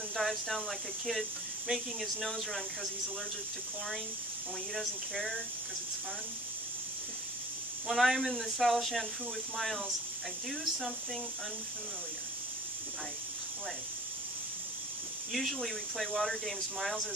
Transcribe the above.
And dives down like a kid, making his nose run because he's allergic to chlorine, only he doesn't care because it's fun. When I am in the Salishan pool with Miles, I do something unfamiliar. I play. Usually we play water games Miles has